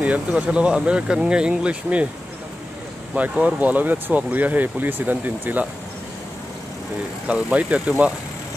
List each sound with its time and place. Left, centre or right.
0.0 s speech: centre
3.2 s speech: centre
7.2 s speech: centre